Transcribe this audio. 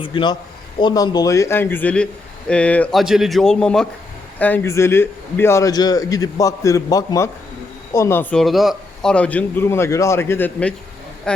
Günah. Ondan dolayı en güzeli aceleci olmamak. En güzeli bir araca gidip baktırıp bakmak. Ondan sonra da aracın durumuna göre hareket etmek.